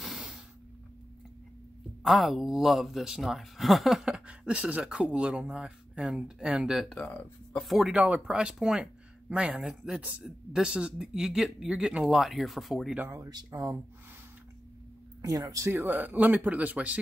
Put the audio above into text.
I love this knife. This is a cool little knife, and at a $40 price point, man, you're getting a lot here for $40. You know, see, let me put it this way.